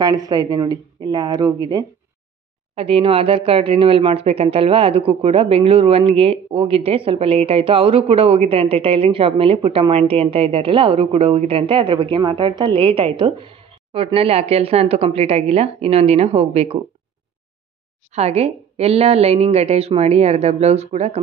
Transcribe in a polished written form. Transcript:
ಕಾಣಿಸ್ತಾ ಇದೆ ನೋಡಿ, ಎಲ್ಲ ಆರೋಗಿದೆ. ಅದೇನೋ ಆಧಾರ್ ಕಾರ್ಡ್ ರಿನ್ಯೂವಲ್ ಮಾಡಿಸ್ಬೇಕಂತಲ್ವ, ಅದಕ್ಕೂ ಕೂಡ ಬೆಂಗಳೂರು 1ಗೆ ಹೋಗಿದ್ದೆ, ಸ್ವಲ್ಪ ಲೇಟ್ ಆಯಿತು. ಅವರು ಕೂಡ ಹೋಗಿದ್ರಂತೆ ಟೈಲರಿಂಗ್ ಶಾಪ್ ಮೇಲೆ, ಪುಟ್ಟಮ್ಮ ಆಂಟಿ ಅಂತ ಇದ್ದಾರಲ್ಲ, ಅವರು ಕೂಡ ಹೋಗಿದ್ರಂತೆ. ಅದ್ರ ಬಗ್ಗೆ ಮಾತಾಡ್ತಾ ಲೇಟ್ ಆಯಿತು. ಒಟ್ಟಿನಲ್ಲಿ ಆ ಕೆಲಸ ಅಂತೂ ಕಂಪ್ಲೀಟ್ ಆಗಿಲ್ಲ, ಇನ್ನೊಂದು ದಿನ ಹೋಗಬೇಕು. ಹಾಗೆ ಎಲ್ಲ ಲೈನಿಂಗ್ ಅಟ್ಯಾಚ್ ಮಾಡಿ ಅರ್ಧ ಬ್ಲೌಸ್ ಕೂಡ.